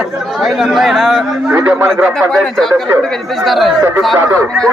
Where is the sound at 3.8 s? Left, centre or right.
Right.